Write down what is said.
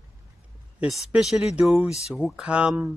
Especially those who come